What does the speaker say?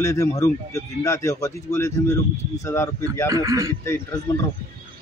थे महरूम जब जिंदा थे वक्त बोले थे मेरे को 20,000 रुपये दिया, मैं उसका कितने इंटरेस्ट बन रहा हूँ।